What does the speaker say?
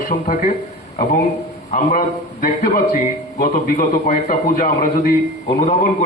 থাকে এবং আমরা দেখতে পাচ্ছি বিগত কয়েকটা পূজা আমরা যদি অনুধাবন করি।